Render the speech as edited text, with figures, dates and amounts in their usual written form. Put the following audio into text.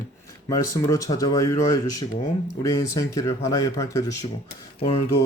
말씀으로 찾아와 위로하여 주시고 우리 인생길을 환하게 밝혀주시고 오늘도.